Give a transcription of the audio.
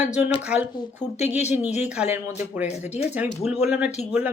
জন্য খাল খুঁড়তে গিয়ে সে নিজেই খালের মধ্যে পড়ে গেছে, ঠিক আছে? আমি ভুল বললাম না ঠিক বললাম?